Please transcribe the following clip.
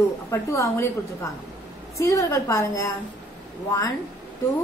அப்ப 2 அவங்களே கொடுத்துருக்காங்க. சிறுவர்கள் பாருங்க, 1 2.